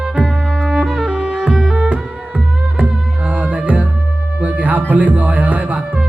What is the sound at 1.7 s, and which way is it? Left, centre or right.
Music, right.